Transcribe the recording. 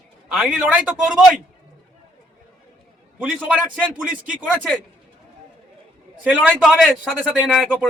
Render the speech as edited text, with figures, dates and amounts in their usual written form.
আইনি লড়াই তো করবোই। Police over action, police কি করেছে সে লড়াই তো হবে, সাথে সাথে এনআইএ।